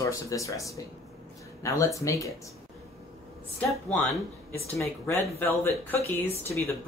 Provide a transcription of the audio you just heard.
Source of this recipe. Now let's make it. Step 1 is to make red velvet cookies to be the